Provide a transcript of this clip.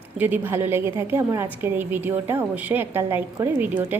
যদি ভালো লেগে থাকে আমার আজকের এই ভিডিওটা, অবশ্যই একটা লাইক করে ভিডিওটা।